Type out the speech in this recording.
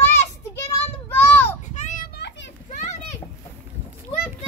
To get on the boat! Hurry up, Monty, it's drowning! Swim.